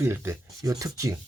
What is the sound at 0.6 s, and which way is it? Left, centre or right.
Rub, right.